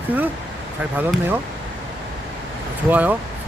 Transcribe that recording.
잘 받았네요. 자, 좋아요.